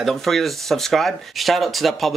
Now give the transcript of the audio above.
Don't forget to subscribe. Shout out to the public.